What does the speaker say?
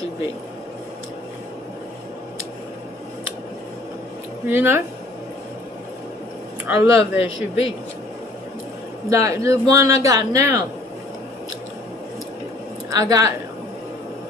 SUV. You know? I love SUVs. Like the one I got now. I got